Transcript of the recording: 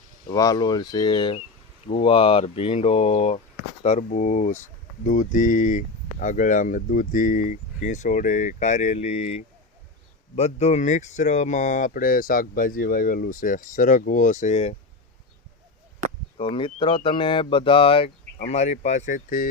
વાલોળ છે, ગુવાર, ભીંડો, તરબૂચ, દૂધી, આગળ આમ દૂધી, ઘીસોડે, કારેલી, બધું મિક્સરમાં આપણે શાકભાજી વાવેલું છે. સરગવો છે. તો મિત્રો, તમે બધા અમારી પાસેથી.